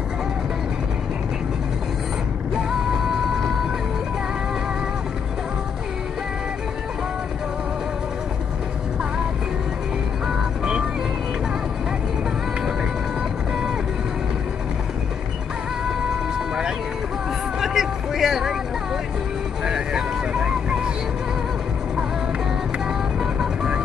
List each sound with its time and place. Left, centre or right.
10.6 s vehicle: centre
17.6 s vehicle: centre
19.6 s vehicle: centre